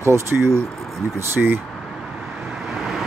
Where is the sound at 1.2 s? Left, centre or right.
Right.